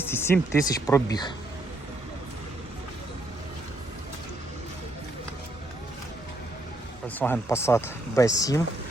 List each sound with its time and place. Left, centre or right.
0.0 s speech: centre
7.2 s speech: centre